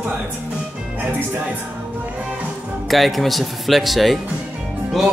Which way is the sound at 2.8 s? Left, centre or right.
Centre.